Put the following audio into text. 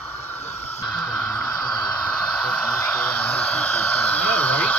Yeah, right?